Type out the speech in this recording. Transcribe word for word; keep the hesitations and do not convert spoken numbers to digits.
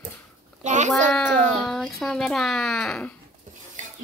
That's so cool. Wow, looks so better.